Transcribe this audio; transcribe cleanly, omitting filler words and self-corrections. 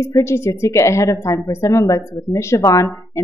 Purchase your ticket ahead of time for $7 with Miss Siobhan and